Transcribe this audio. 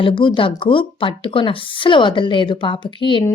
జలుబు, దగ్గు పట్టుకొని అస్సలు వదలలేదు పాపకి.